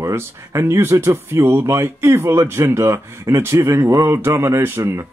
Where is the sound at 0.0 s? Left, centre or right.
Right.